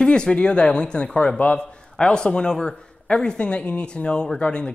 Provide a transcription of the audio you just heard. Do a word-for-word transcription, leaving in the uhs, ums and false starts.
Previous video that I linked in the card above, I also went over everything that you need to know regarding the